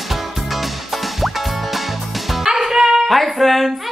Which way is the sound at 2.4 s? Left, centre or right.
Centre.